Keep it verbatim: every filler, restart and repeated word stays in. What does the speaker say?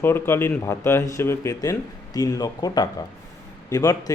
অবসরকালীন ভাতা হিসেবে পেতেন তিন লক্ষ টাকা। এবার থেকে।